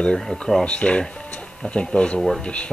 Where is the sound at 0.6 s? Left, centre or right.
Left.